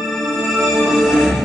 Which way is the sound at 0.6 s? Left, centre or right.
Centre.